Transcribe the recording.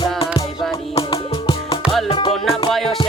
বাড়ি। অল্প না বয়সে।